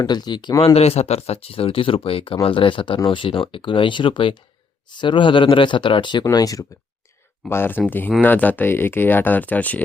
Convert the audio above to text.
क्विंटलची किमान दर आहे 7,737 रुपये, कमाल दर आहे 7,979 रुपये, सर्वसाधारण दर आहे 7,879 रुपये. बाजार समिती हिंगणा जात आहे 1 8400.